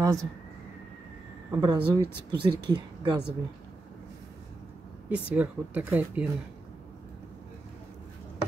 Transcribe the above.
Сразу образуются пузырьки газовые. И сверху вот такая пена.